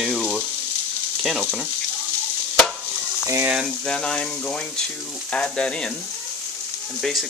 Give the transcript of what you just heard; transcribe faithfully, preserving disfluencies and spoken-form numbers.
New can opener. And then I'm going to add that in and basically.